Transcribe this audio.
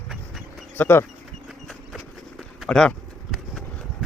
17, 18.